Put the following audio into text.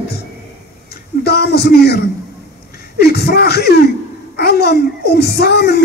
Dames en heren, ik vraag u allen om samen.